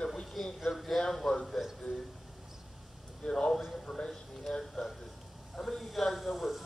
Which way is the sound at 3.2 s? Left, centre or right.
Left.